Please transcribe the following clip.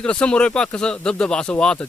इकडं समोर आहे पहा कसं धबधबा असं वाहत.